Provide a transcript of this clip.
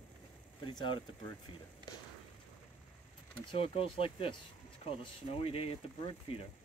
But he's out at the bird feeder. And so it goes like this. It's called A Snowy Day at the Birdfeeder.